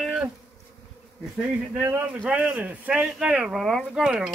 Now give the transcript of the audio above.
You seize it down on the ground and set it down right on the ground.